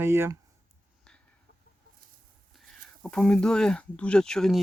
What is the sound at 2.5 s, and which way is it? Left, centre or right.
Speech, centre.